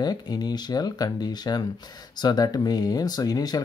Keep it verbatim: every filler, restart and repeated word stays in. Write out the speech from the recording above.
Initial condition. So that means, so initial.